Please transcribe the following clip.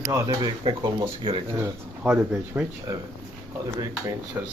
Halep ekmek olması gerekir. Evet. Halep ekmek. Evet. Halep ekmeğin içerisinde.